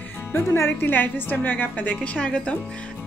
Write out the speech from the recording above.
নতুন আরেকটি লাইফস্টাইল ব্লগে আপনাদেরকে স্বাগতম।